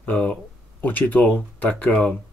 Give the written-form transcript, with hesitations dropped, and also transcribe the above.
očito, tak.